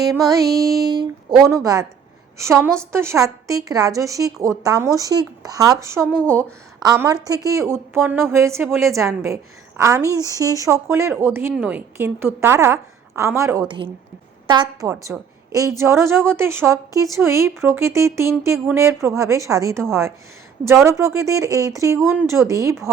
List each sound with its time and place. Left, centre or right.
0.8 s a woman's voice: centre
6.1 s speech: centre
6.7 s a woman's voice: centre